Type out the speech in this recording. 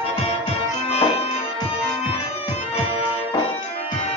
(no speech)